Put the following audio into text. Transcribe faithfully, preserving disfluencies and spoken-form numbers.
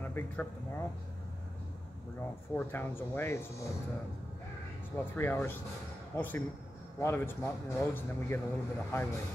On a big trip tomorrow. We're going four towns away. It's about uh, it's about three hours. Mostly, a lot of it's mountain roads, and then we get a little bit of highway.